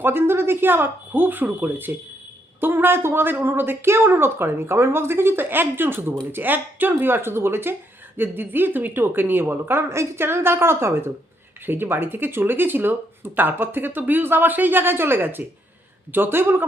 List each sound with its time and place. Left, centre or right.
0.0 s a woman's voice: right